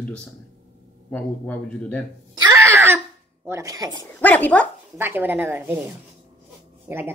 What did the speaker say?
Do something. What would you do then? Ah! What up, guys? What up, people? Back here with another video. You like that?